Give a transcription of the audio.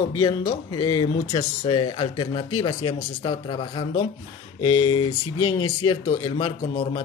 Viendo muchas alternativas y hemos estado trabajando. Si bien es cierto, el marco normativo.